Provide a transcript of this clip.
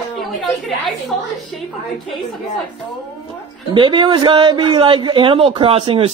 I saw the shape of the case and I was like, oh. Maybe it was going to be like Animal Crossing or